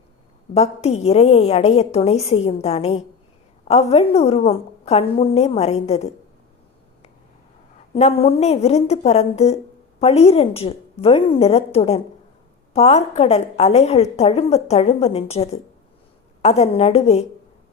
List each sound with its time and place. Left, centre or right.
0.5 s a woman's voice: left
7.9 s a woman's voice: left